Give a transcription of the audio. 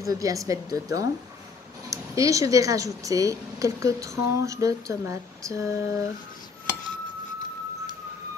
Veut bien se mettre dedans. Et je vais rajouter quelques tranches de tomates.